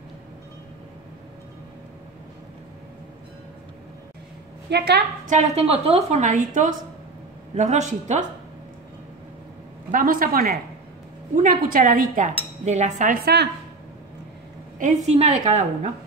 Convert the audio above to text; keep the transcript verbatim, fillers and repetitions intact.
Y acá ya los tengo todos formaditos, los rollitos. Vamos a poner una cucharadita de la salsa encima de cada uno.